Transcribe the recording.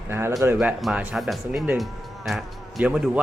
นะฮะแล้วก็เลยแวะมาชาร์จแบตสักนิดนึงนะฮะเดี๋ยวมาดูว่า